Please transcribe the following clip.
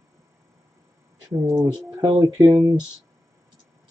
Timberwolves, Pelicans.